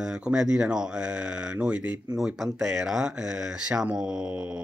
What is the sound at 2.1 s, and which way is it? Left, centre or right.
Speech, centre.